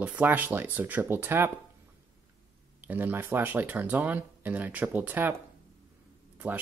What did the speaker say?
The flashlight, so triple tap, and then my flashlight turns on, and then I triple tap,